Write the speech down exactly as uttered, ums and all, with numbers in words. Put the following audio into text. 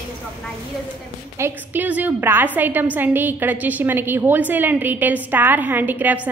Swapna. ఈ రోజు exclusive brass items అండి. ఇక్కడ వచ్చేసి మనకి wholesale and retail Star Handicrafts.